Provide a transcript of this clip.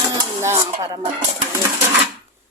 Lang para matuyo.